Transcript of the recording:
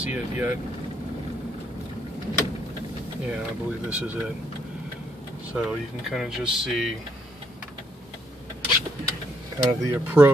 See it yet. Yeah, I believe this is it. So you can kind of just see kind of the approach.